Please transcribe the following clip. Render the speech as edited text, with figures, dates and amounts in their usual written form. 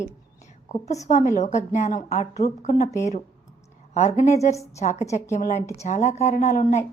కుప్పుస్వామి లోకజ్ఞానం, ఆ ట్రూప్కున్న పేరు, ఆర్గనైజర్స్ చాకచక్యం లాంటి చాలా కారణాలున్నాయి.